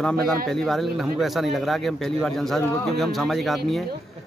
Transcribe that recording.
चुनाव मैदान पहली बार है, लेकिन हमको ऐसा नहीं लग रहा कि हम पहली बार जनसागर हुए, क्योंकि हम सामाजिक आदमी हैं।